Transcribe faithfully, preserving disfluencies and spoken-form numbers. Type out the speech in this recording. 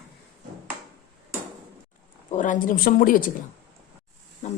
ஒரு அஞ்சு நிமிஷம் மூடி வச்சுக்கலாம். நம்ம.